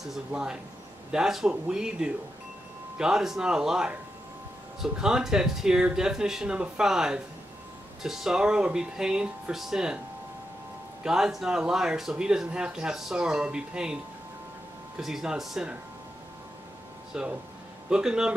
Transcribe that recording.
Of lying. That's what we do. God is not a liar. So context here, definition number 5, to sorrow or be pained for sin. God's not a liar, so he doesn't have to have sorrow or be pained because he's not a sinner. So, Book of Numbers.